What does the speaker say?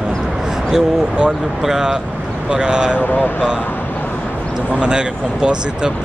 Eu olho para a Europa de uma maneira compósita.